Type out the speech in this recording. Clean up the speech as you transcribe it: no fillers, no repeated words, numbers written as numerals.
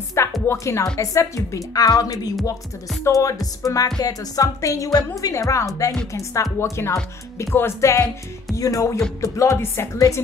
Start working out, except you've been out, maybe you walked to the store, the supermarket or something, you were moving around, then you can start working out, because then, you know, the blood is circulating.